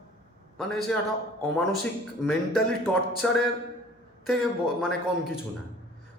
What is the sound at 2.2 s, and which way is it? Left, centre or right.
A man's voice, centre.